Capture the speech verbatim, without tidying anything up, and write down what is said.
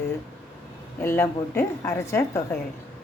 எல்லாம் போட்டு அரைச்ச தொகையல்.